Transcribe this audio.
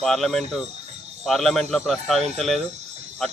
పార్లమెంట్లో ప్రస్తావించలేదు.